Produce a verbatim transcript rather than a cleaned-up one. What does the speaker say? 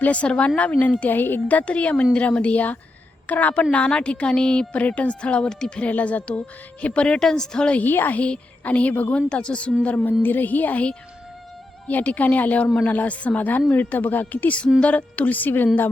आपल्या सर्वांना विनंती आहे, एकदा तरी या मंदिरामध्ये या, कारण आपण नाना ठिकाणी पर्यटन स्थळावरती फिरायला जातो. हे पर्यटन स्थळही आहे आणि हे भगवंताचं सुंदर मंदिरही आहे. या ठिकाणी आल्यावर मनाला समाधान मिळतं. बघा किती सुंदर तुलसी वृंदावन.